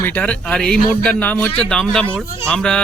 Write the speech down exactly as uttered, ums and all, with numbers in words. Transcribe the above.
Metre. আর এই মোড়টার নাম হচ্ছে দামদা মোড়। আমরা।